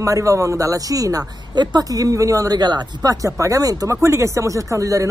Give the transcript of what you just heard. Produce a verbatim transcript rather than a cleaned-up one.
Mi arrivavano dalla Cina e pacchi che mi venivano regalati, pacchi a pagamento, ma quelli che stiamo cercando di dare.